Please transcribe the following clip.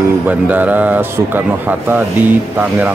Bandara Soekarno-Hatta di Tangerang.